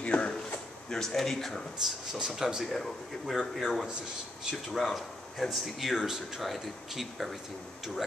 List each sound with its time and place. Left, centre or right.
0.0 s a sound: left
0.8 s a man's voice: centre
2.1 s speech: centre